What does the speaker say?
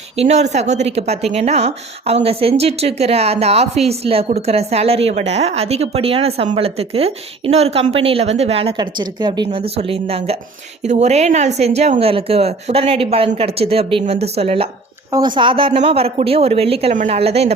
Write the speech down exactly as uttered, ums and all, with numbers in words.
இன்னொரு சகோதரிக்கு பார்த்தீங்கன்னா, அவங்க செஞ்சிட்ருக்கிற அந்த ஆஃபீஸில் கொடுக்குற சேலரியை விட அதிகப்படியான சம்பளத்துக்கு இன்னொரு கம்பெனியில் வந்து வேலை கிடச்சிருக்கு அப்படின்னு வந்து சொல்லியிருந்தாங்க. இது ஒரே நாள் செஞ்சு அவங்களுக்கு உடனடி பலன் கிடச்சிது அப்படின்னு வந்து சொல்லலாம். அவங்க சாதாரணமாக வரக்கூடிய ஒரு வெள்ளிக்கிழமை நாளில் தான் இந்த.